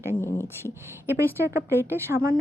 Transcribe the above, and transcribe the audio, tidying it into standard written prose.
নিয়ে নিচ্ছি। এই পেস্টটা একটা প্লেটে সামান্য।